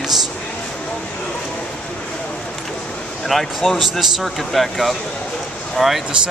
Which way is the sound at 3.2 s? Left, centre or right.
Centre.